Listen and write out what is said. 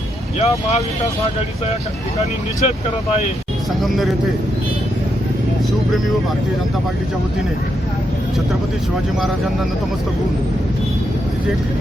या महाविकास आघाडीचा या ठिकाणी निषेध करत आहे. संगमनेर येथे शिवप्रेमी व भारतीय जनता पार्टीच्या वतीने छत्रपती शिवाजी महाराजांना नतमस्तक होऊन जे.